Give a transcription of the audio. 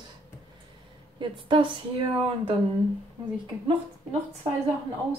Jetzt das hier und dann muss ich noch zwei Sachen aus.